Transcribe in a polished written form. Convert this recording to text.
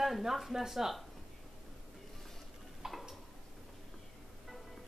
Not mess up.